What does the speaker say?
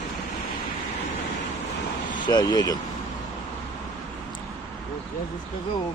Сейчас едем. Вот, я же сказал.